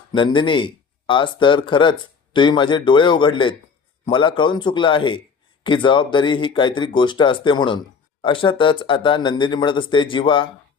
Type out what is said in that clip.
नंदिनी, आज तर खरंच तुम्ही माझे डोळे उघडलेत. मला कळून चुकलं आहे की जबाबदारी ही काहीतरी गोष्ट असते म्हणून. अशातच आता नंदिनी म्हणत असते, जीवा.